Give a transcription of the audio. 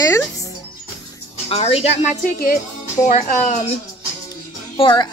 I already got my ticket for